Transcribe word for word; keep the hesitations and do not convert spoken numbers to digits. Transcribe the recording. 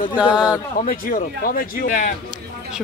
الدار.